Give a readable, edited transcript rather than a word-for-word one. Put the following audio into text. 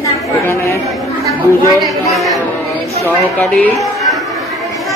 এখানে দুজন সহকারী।